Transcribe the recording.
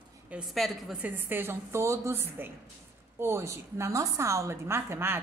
Eu espero que vocês estejam todos bem. Hoje, na nossa aula de matemática,